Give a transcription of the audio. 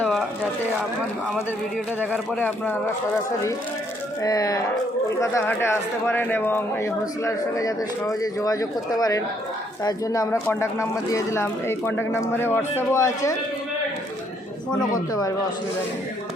দেওয়া, যাতে আমাদের ভিডিওটা দেখার পরে আপনারা সরাসরি কলকাতা হাটে আসতে পারেন এবং এই হোলসেলারের সঙ্গে যাতে সহজে যোগাযোগ করতে পারেন, তার জন্য আমরা কন্ট্যাক্ট নাম্বার দিয়ে দিলাম। এই কন্ট্যাক্ট নাম্বারে হোয়াটসঅ্যাপও আছে, ফোনও করতে পারবে, অসুবিধা নেই।